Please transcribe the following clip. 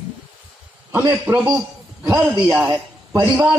हमें प्रभु घर दिया है, परिवार।